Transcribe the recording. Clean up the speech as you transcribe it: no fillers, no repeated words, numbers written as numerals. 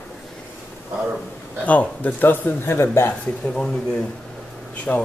Oh, that doesn't have a bath. It have only the shower.